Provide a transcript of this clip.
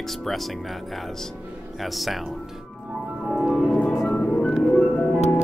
Expressing that as sound.